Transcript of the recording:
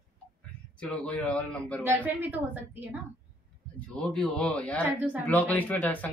चलो कोई और नंबर। गर्लफ्रेंड भी तो हो सकती है ना। जो भी हो यार, ब्लॉक लिस्ट में।